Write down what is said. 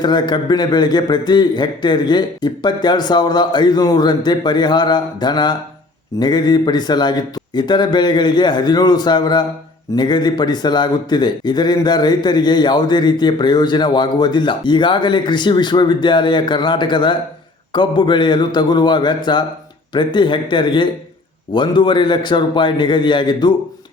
ಕಬ್ಬಿನ ಬೆಳೆಗೆ ಪ್ರತಿ ಹೆಕ್ಟೇರ್ಗೆ 22,500ರಂತೆ ಪರಿಹಾರ ಧನ ನಿಗದಿಪಡಿಸಲಾಗಿತ್ತು. ಇತರ ಬೆಳೆಗಳಿಗೆ 17,000 ನಿಗದಿಪಡಿಸಲಾಗುತ್ತಿದೆ. ಇದರಿಂದ ರೈತರಿಗೆ ಯಾವುದೇ ರೀತಿಯ ಪ್ರಯೋಜನವಾಗುವುದಿಲ್ಲ. ಈಗಾಗಲೇ ಕೃಷಿ ವಿಶ್ವವಿದ್ಯಾಲಯ ಕರ್ನಾಟಕದ ಕಬ್ಬು ಬೆಳೆಯಲು ತಗುಲುವ ವೆಚ್ಚ ಪ್ರತಿ ಹೆಕ್ಟೇರ್ಗೆ 1.5 ಲಕ್ಷ ರೂಪಾಯಿ ನಿಗದಿಯಾಗಿದ್ದು.